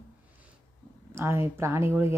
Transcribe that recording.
ಆ ಪ್ರಾಣಿಗಳಿಗೆ.